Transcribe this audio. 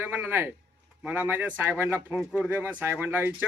म्हणलं नाही, मला माझ्या साहेबांना फोन करू दे, मग साहेबांना विचार.